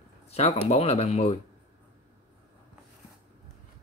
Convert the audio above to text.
6 cộng 4 là bằng 10.